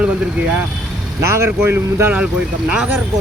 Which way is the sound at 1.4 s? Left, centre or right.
Right.